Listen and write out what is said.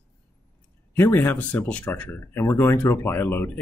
Here we have a simple structure, and we're going to apply a load